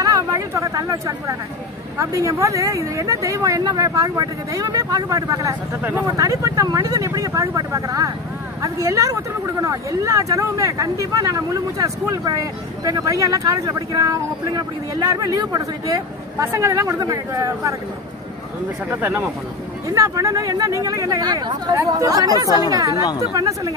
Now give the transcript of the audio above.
மகிழ் தொகை தள்ள வச்சு அனுப்புறாங்க. அப்படிங்கும் போது இது என்ன தெய்வம், என்ன பாகுபாடு இருக்கு? தெய்வமே பாகுபாடு பார்க்கல. உங்க தனிப்பட்ட மனிதன் எப்படி பாகுபாடு பார்க்கறான்? அதுக்கு எல்லாரும் ஒத்துழைப்பு கொடுக்கணும். எல்லா ஜனமுமே கண்டிப்பா நாங்க முழு மூச்சா ஸ்கூல், இப்ப எங்க பையன் எல்லாம் காலேஜ்ல படிக்கிறான், உங்க பிள்ளைங்க படிக்கிறது, எல்லாருமே லீவ் போட சொல்லிட்டு பசங்களை எல்லாம் கொண்டு வந்து உட்கார வைக்கணும். இந்த சட்டத்தை என்னம்மா பண்ணணும்? என்ன பண்ணணும்? என்ன நீங்களும் என்ன ரத்து பண்ண சொல்லுங்க, ரத்து பண்ண சொல்லுங்க.